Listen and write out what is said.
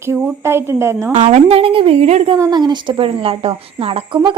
ക്യൂട്ടായിട്ടുണ്ടായിരുന്നു. അവനാണെങ്കിൽ വീഡിയോ എടുക്കാനൊന്നും അങ്ങനെ ഇഷ്ടപ്പെടുന്നില്ല കേട്ടോ. നടക്കുമ്പോൾ.